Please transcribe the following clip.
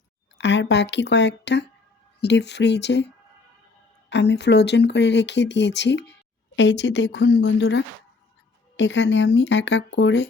আর বাকি কয়েকটা ডিপ ফ্রিজে আমি ফ্রোজেন করে রেখে দিয়েছি। এই যে দেখুন বন্ধুরা, এখানে আমি এক এক করে।